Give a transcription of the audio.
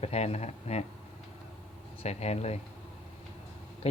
ไปแทนนะฮะนะฮะ ใส่แทนเลย